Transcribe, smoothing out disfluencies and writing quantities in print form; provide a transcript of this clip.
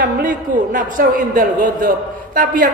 Yamliku nafsahu indal ghadab. Tapi yang